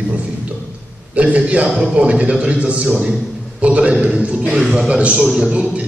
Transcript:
Profitto. L'FDA propone che le autorizzazioni potrebbero in futuro riguardare solo gli adulti.